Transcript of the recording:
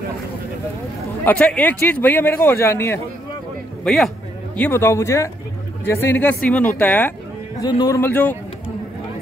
अच्छा एक चीज भैया मेरे को और जाननी है, भैया ये बताओ मुझे, जैसे इनका सीमन होता है जो नॉर्मल जो।